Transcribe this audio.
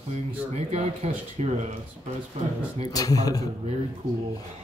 Playing Snake Eye Kashtira. Surprise, surprise. Snake Eye cards are very cool.